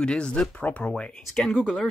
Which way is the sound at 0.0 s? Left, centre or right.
Centre.